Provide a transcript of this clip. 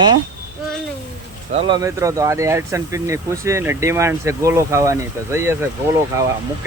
હે? ચાલો મિત્રો, તો આજે એક્શન પિનની ખુશી ને ડિમાન્ડ છે ગોલો ખાવાની, તો જઈએ છે ગોલો ખાવા.